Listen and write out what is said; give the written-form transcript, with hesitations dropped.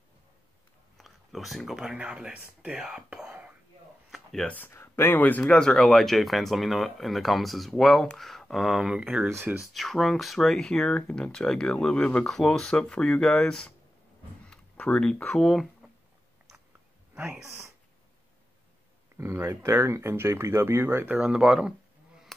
Los Ingobernables de Japón. Yes. But anyways, if you guys are LIJ fans, let me know in the comments as well. Here's his trunks right here. I'm gonna try to get a little bit of a close-up for you guys. Pretty cool. Nice. And right there, NJPW right there on the bottom.